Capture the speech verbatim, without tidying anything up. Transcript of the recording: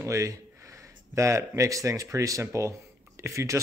That makes things pretty simple. If you just